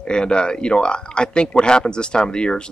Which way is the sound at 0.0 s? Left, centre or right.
Left.